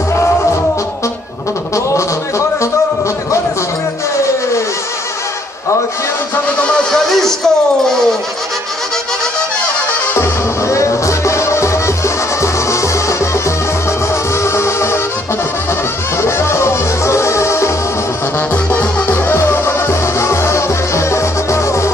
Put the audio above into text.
Los mejores toros, los mejores jinetes. Aquí en Santo Tomás, Jalisco. Cuidado, cuidado.